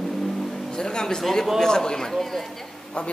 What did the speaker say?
Saya ngambil sendiri apa biasa bagaimana? Ambil.